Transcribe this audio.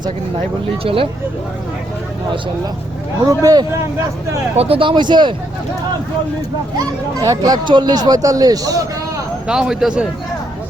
নাই বললেই চলে। মাশাআল্লাহ। মুরব্বী, কত দাম হয়েছে? 1,40,000-45 দাম হইতেছে।